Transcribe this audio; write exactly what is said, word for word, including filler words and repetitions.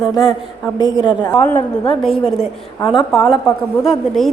தானே அப்படிங்கிறாரு. பால்ல இருந்து தான் நெய் வருது. ஆனால் பாலை பார்க்கும்போது அந்த நெய்.